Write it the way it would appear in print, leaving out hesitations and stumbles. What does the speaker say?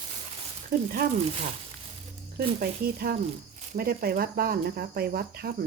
ขึ้นถ้ำค่ะ ขึ้นไปที่ถ้ำไม่ได้ไปวัดบ้านนะคะ ไปวัดถ้ำ